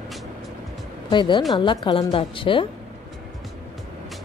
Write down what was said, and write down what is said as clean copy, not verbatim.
இப்போ இதை நல்லா கலந்தாச்சு.